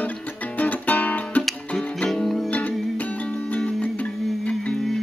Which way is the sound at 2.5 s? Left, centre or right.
Left.